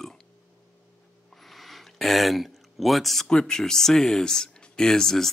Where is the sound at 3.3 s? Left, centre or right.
Centre.